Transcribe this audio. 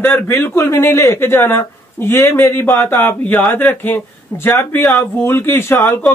अंदर बिल्कुल भी नहीं लेके जाना। ये मेरी बात आप याद रखें, जब भी आप वूल की शाल को।